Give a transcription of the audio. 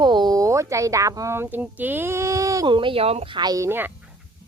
โห ใจดำจริงๆ ไม่ยอมไข่เนี่ย